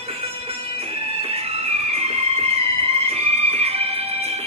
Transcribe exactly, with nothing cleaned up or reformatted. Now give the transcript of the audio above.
(no speech)